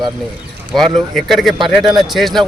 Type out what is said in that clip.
వాళ్ళు ఎక్కడికి పర్యటన చేసినా.